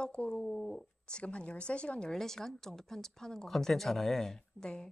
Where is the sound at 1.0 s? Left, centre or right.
Left.